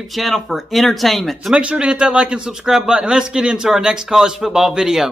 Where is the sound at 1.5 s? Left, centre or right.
Right; by 5.1 s centre.